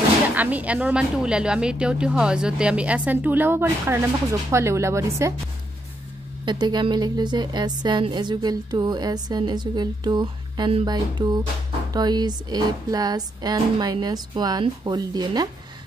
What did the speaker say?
গতিকে আমি এনৰ মানটো ওলালোঁ। আমি এতিয়া অতি সহজতে আমি এছ এনটো ওলাব পাৰিম, কাৰণ আমাক যোগফলে ওলাব দিছে। গতিকে আমি লিখিলোঁ যে Sn is equal to n by two twice a plus n minus one whole দিয়ে নে।